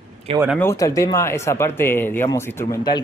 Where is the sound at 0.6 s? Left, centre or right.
Centre.